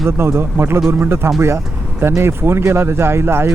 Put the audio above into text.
समजत नव्हतं. म्हटलं 2 मिनटं थांबूया. त्यांनी फोन केला त्याच्या आईला, आई.